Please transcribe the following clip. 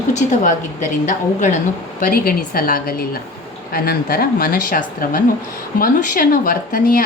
ಸಂಕುಚಿತವಾಗಿದ್ದರಿಂದ ಅವುಗಳನ್ನು ಪರಿಗಣಿಸಲಾಗಲಿಲ್ಲ. ಅನಂತರ ಮನಃಶಾಸ್ತ್ರವನ್ನು ಮನುಷ್ಯನ ವರ್ತನೆಯ.